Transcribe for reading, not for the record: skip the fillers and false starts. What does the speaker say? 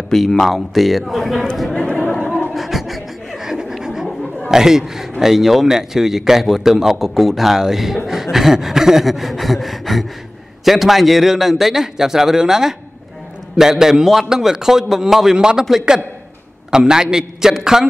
2 ម៉ោងទៀត។ ហើយញោមអ្នកឈឺចកេះ ព្រោះទឹមអុកកគូតហើយ។ ចឹងថ្មនិយាយរឿងហ្នឹងបន្តិចណា ចាំស្រាប់រឿងហ្នឹងណា ដែលមាត់ហ្នឹងវាខូចមកពីមាត់ហ្នឹងភ្លេចគិត អំណាចនៃចិត្តខឹង។